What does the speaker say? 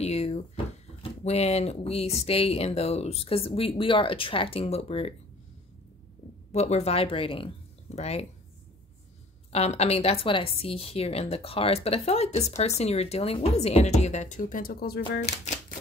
You when we stay in those, because we are attracting what we're vibrating, right? I mean, that's what I see here in the cards, but I feel like this person you're dealing, what is the energy of that Two of Pentacles reversed?